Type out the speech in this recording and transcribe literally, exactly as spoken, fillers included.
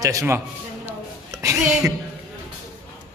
चष्मा. प्रेम.